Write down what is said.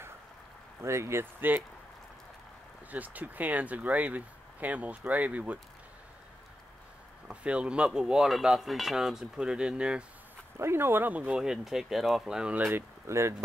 Let it get thick. It's just 2 cans of gravy, Campbell's gravy. With I filled them up with water about 3 times and put it in there. Well, you know what? I'm gonna go ahead and take that off now and let it.